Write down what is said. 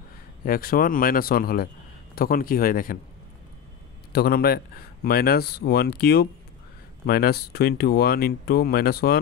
X সমান -1 হলে তখন কি হয় দেখেন, তখন আমরা -1 cube minus 21 into -1।